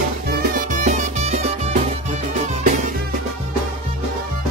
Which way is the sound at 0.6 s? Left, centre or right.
Right.